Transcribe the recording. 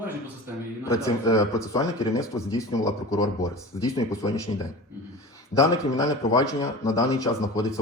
По системі і Процесуальне керівництво здійснювала прокурор Борис, здійснює по сьогоднішній день. Мгм. Дане кримінальне провадження на даний час знаходиться